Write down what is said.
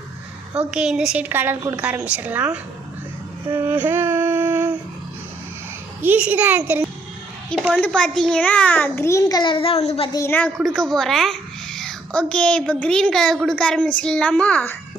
Okay, இந்த side colour கொடுக்க ஆரம்பிச்சிடலாம். ஈஸி தான் எனக்கு தெரிஞ்சு. இப்போ வந்து பார்த்தீங்கன்னா க்ரீன் கலர் தான் வந்து பார்த்தீங்கன்னா கொடுக்க போகிறேன். ஓகே, இப்போ க்ரீன் கலர் கொடுக்க ஆரம்பிச்சிடலாமா?